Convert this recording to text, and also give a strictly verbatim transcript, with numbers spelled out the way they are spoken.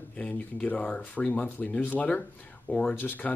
And you can get our free monthly newsletter, or just contact.